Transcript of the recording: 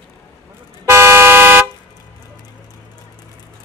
(no speech)